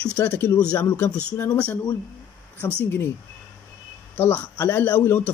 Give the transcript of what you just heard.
شوف 3 كيلو رز يعملوا كام في السوق، يعني مثلا نقول 50 جنيه. طلع على الأقل قوي لو انت.